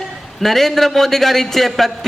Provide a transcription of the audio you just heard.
నరేంద్ర మోదీ గారు ఇచ్చే ప్రతి